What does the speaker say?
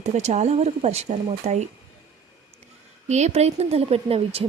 చాలా వరకు పరిష్కారం అవుతాయి. ఏ ప్రయత్నం తలపెట్టినా విజయం.